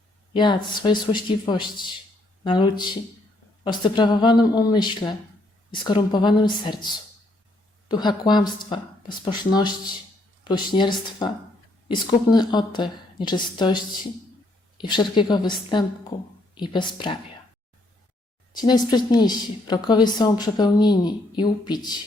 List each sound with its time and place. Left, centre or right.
0.3 s a woman's voice: centre
14.8 s a woman's voice: centre
18.5 s a woman's voice: centre